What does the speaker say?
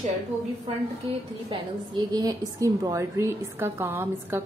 Shirt होगी, front के 3 panels दिए गए हैं। इसकी एम्ब्रॉयडरी, इसका काम, इसका